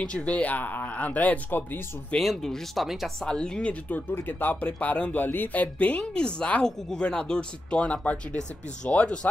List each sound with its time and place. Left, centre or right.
0.0 s speech: centre
2.1 s speech: centre
3.2 s speech: centre
4.1 s speech: left; by 5.1 s centre
5.1 s speech: left